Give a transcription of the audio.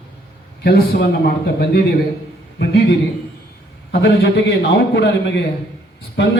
ಕೆಲಸವನ್ನು ಮಾಡ್ತಾ ಬಂದಿದ್ದೀರಿ. ಅದರ ಜೊತೆಗೆ ನಾವು ಕೂಡ ನಿಮಗೆ ಸ್ಪಂದನೆ.